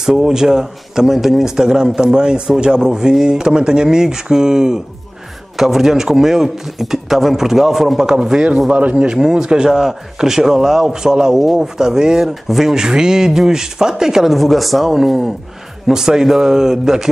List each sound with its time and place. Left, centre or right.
0.0 s a man's voice: centre
8.0 s a man's voice: centre
12.7 s a man's voice: centre
14.3 s speech: centre
14.9 s a man's voice: centre